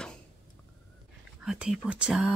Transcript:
어디 보자.